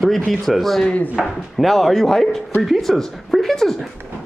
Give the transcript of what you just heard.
3 pizzas. Crazy. Nella, are you hyped? Free pizzas. Free pizzas.